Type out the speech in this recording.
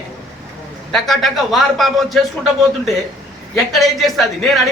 టకా టకా వారు పాపం చేసుకుంటా పోతుంటే ఎక్కడ ఏం చేస్తుంది? నేను.